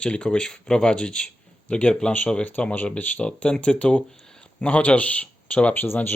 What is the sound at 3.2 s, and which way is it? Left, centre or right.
Speech, left.